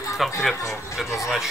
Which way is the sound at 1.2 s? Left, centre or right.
Centre.